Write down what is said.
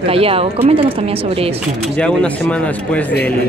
Callao. Coméntanos también sobre eso. Ya una semana después del